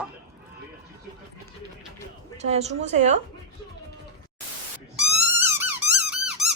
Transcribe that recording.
자야, 주무세요.